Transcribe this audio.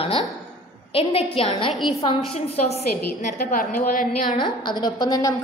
എന്തൊക്കെയാണ് ഈ functions of SEBI? നേരത്തെ പറഞ്ഞ പോലെ തന്നെയാണ്, അതിനൊപ്പം തന്നെ നമുക്ക്.